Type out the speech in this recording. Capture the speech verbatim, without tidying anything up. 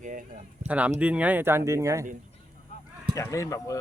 เคสนาม สนามดินไง อาจารย์ดินไง อยากเล่นแบบเออ